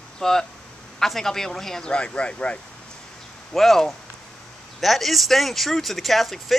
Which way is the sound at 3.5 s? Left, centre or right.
Centre.